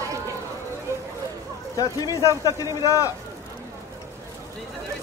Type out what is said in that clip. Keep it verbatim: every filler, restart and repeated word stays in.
자, 팀 인사 부탁드립니다.